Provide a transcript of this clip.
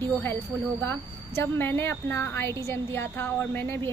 Video helpful होगा। जब मैंने अपना IIT jam दिया था और मैंने भी।